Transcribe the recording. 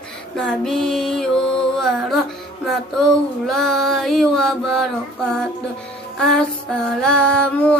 Nabiyyu warahmatullahi wabarakatuh. Assalamu.